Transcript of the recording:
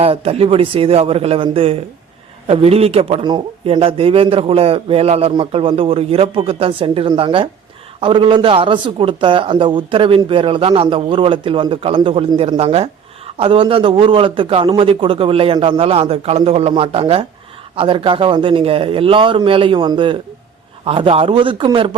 தள்ளுபடி செய்து அவர்களை வந்து விடுவிக்கப்படணும். ஏண்டா தேவேந்திரகுல வேளாளர் மக்கள் வந்து ஒரு இறப்புக்குத்தான் சென்றிருந்தாங்க. அவர்கள் வந்து அரசு கொடுத்த அந்த உத்தரவின் பேரில் தான் அந்த ஊர்வலத்தில் வந்து கலந்து கொண்டிருந்தாங்க. அது வந்து அந்த ஊர்வலத்துக்கு அனுமதி கொடுக்கவில்லை என்றாலும் அதை கலந்து கொள்ள மாட்டாங்க. அதற்காக வந்து நீங்கள் எல்லாரும் மேலேயும் வந்து அது 60க்கும் மேற்பட்ட.